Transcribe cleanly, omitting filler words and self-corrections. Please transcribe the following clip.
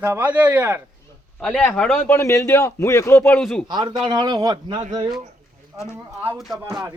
થવા દે યાર. અલ્યા હડો પણ મેલ દ્યો, હું એકલો પડું છું. હાર તાણ હાડો હોત ના થયું અને આવું તમારા.